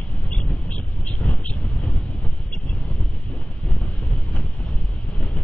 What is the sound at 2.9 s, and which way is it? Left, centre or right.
Wind noise, left.